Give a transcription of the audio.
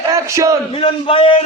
Action. মিলন ভাইয়ের।